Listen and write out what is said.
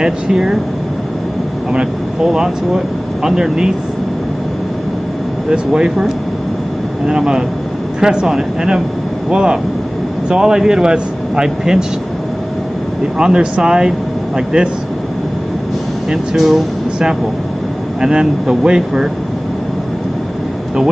Edge here, I'm going to hold on to it underneath this wafer, and then I'm going to press on it, and then voila. So all I did was I pinched the underside like this into the sample, and then the wafer.